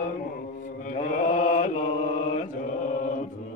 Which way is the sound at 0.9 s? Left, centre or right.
Left.